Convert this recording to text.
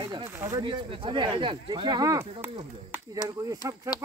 अगर ये देखिए, हाँ इधर को ये सब।